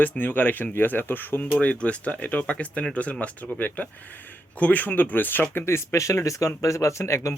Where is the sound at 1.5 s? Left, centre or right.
Left.